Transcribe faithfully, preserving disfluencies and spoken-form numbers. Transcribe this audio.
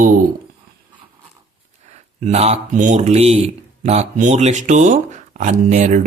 ನಾಲ್ಕು ಮೂರ್ಲಿ, ನಾಲ್ಕು ಮೂರ್ಲೆಷ್ಟು? ಹನ್ನೆರಡು.